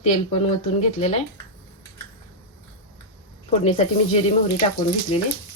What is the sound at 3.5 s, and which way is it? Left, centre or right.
Speech, centre.